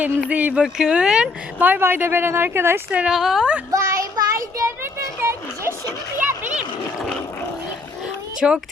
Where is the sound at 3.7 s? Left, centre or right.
Right.